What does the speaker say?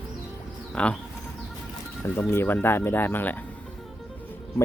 เอา มันต้องมีวันได้ไม่ได้มั่งแหละ